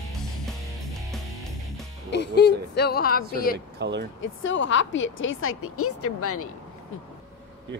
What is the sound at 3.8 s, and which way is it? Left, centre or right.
Speech, right.